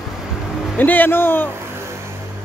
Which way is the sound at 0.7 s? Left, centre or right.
Left.